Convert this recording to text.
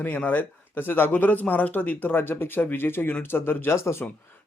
येणार आहेत. तसेच अगोदरच महाराष्ट्रात इतर राज्यापेक्षा विजेच्या युनिटचा दर जास्त असून.